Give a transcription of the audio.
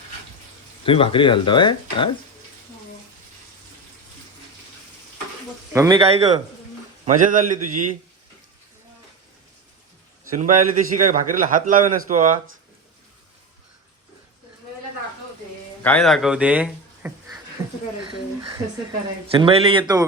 तुम्ही भाकरी घालता होय आज? मम्मी, काय ग, मजा चालली तुझी? सुनबाई आली तशी काय भाकरीला हात लावे नसतो आज. काय दाखवते? कसं करायचं? सुनबाईला येतो.